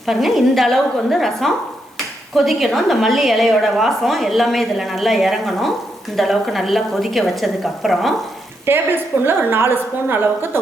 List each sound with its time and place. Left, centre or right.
0.0 s a woman's voice: centre
8.6 s a woman's voice: right